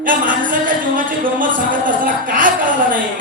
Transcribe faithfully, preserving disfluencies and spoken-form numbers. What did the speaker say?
या माणसाच्या जीवनाची गंमत सांगत असताना काय कळालं नाही?